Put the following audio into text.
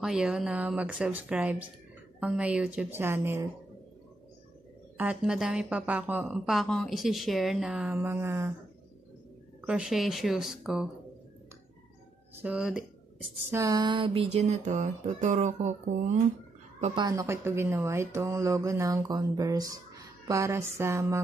Kayo na mag-subscribe on my YouTube channel. At madami pa akong isi-share na mga crochet shoes ko. So, sa video na to, tuturo ko kung paano ko ito ginawa, itong logo ng Converse para sa mga